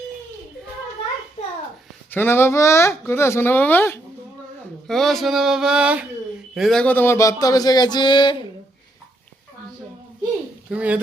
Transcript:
সোনা বাবা কোথায়? সোনা বাবা, ও সোনা বাবা, এই দেখো তোমার বার্তা এসে গেছে। তুমি।